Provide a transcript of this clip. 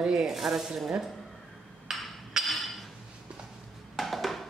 மாதிரி அரைச்சிருங்க.